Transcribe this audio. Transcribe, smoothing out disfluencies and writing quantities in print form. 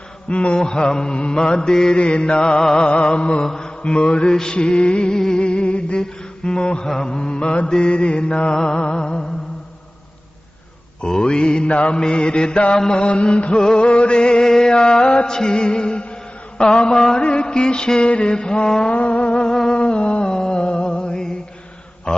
মুহাম্মাদের নাম মুর্শিদ, মুহাম্মাদের নাম। ওই নামের দামন ধরে আছি, আমার কিসের ভয়?